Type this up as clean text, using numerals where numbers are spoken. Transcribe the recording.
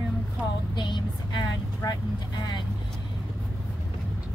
Called names and threatened and.